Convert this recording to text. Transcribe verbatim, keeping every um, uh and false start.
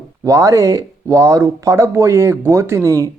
వారే వారు పడబోయే గోతిని.